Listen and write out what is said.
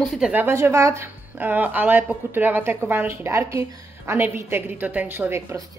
Musíte zavařovat, ale pokud to dáváte jako vánoční dárky a nevíte, kdy to ten člověk prostě